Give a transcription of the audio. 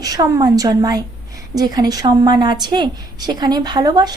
সম্মান জন্মায়। যেখানে সম্মান আছে সেখানে ভালোবাসা।